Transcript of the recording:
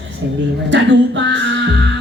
เสียงดีมาก จะดูป่า